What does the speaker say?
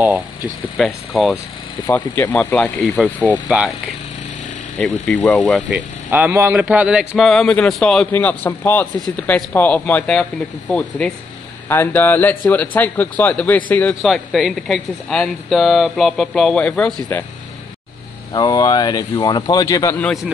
Are just the best cars. If I could get my black Evo 4 back, it would be well worth it. Well, I'm going to put out the Lexmoto and we're going to start opening up some parts. This is the best part of my day. I've been looking forward to this. And let's see what the tank looks like, the rear seat looks like, the indicators, and the blah, blah, blah, whatever else is there. Alright, everyone. Apology about the noise in the